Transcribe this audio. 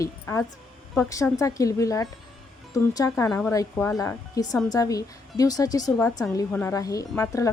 आज पक्ष्यांचा किलबिलाट तुमच्या कानावर ऐकू आला की समजावी दिवसाची सुरुवात चांगली होणार आहे. मात्र.